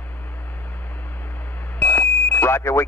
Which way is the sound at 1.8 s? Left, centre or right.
Left.